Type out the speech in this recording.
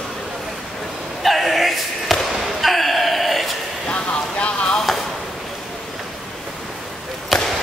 压好，压好。